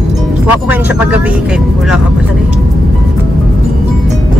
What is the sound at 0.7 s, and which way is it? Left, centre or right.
Speech, centre.